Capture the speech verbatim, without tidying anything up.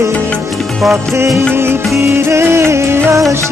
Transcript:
পথে ফিরে আসি।